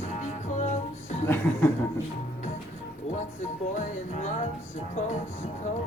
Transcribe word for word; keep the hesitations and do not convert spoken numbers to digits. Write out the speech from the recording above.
What's a boy in love supposed, supposed?